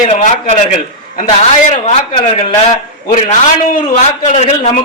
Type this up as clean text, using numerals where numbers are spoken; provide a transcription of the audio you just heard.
வாக்காளர்கள், அந்த 1000 வாக்காளர்கள்ல ஒரு 400 வாக்காளர்கள் நமக்கு.